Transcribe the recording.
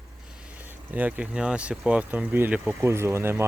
Ніяких нюансів по автомобілі, по кузову немає.